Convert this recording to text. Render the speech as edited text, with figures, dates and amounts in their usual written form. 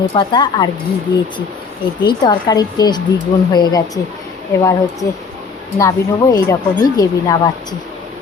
পাতা আর ঘি দিয়েছি, এতেই তরকারির টেস্ট দ্বিগুণ হয়ে গেছে। এবার হচ্ছে নাবিয়ে নেবো, এইরকমই গ্রেভি নামাচ্ছি।